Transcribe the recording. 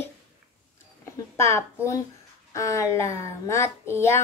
Apapun alamat yang.